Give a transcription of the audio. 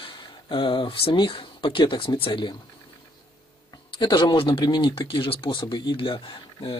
В самих пакетах с мицелием. Это же можно применить такие же способы и для